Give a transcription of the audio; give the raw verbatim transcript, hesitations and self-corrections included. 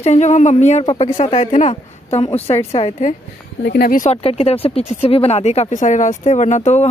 Time जब हम mummy और पापा के साथ आए थे ना, तो हम उस साइड से आए थे, लेकिन अभी शॉर्टकट की तरफ से पीछे से भी बना दिए काफ़ी सारे रास्ते, वरना तो।